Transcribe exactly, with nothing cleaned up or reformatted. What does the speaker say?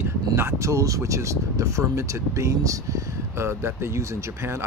Nattos, which is the fermented beans uh, that they use in Japan.